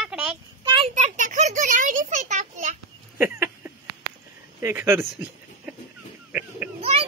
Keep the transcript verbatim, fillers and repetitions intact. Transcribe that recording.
वाकड्या कान तर त्या खरजुल्यावर दिसायत आपल्या. एक खर्च. दोन.